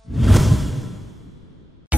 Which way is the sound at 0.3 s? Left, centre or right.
Centre.